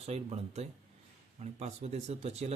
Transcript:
बनतं आहे. आणि पाचवं, त्याचं त्वचेला.